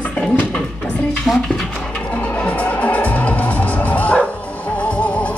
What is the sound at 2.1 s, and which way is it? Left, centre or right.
Music, left.